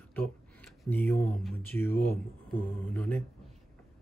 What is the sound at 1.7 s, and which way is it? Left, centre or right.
Speech, centre.